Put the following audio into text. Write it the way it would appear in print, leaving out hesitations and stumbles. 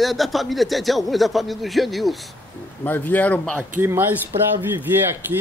É da família, tem alguns da família do Genilson. Mas vieram aqui mais para viver aqui.